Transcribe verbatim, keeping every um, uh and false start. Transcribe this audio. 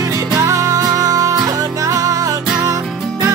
Na, na, na.